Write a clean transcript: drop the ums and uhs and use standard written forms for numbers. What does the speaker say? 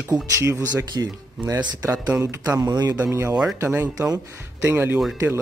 Cultivos aqui, né? Se tratando do tamanho da minha horta, né? Então, tenho ali hortelã.